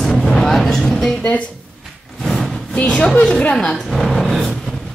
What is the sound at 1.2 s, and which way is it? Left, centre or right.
Speech, left.